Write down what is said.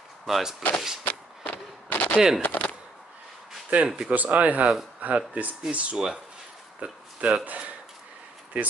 Nice place. And then because I have had this issue that this